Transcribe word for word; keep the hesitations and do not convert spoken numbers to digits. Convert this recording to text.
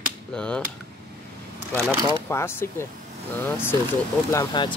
Đó. Và nó có khóa xích này. Đó, sử dụng ốp lam hai.